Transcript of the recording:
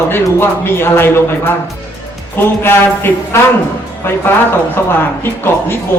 ได้รู้ว่ามีอะไรลงไปบ้าง โครงการติดตั้งไฟฟ้าส่องสว่างที่เกาะลิบง